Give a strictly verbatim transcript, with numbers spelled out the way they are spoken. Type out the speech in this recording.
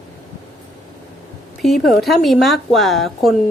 People ถ้ามีมากกว่าคน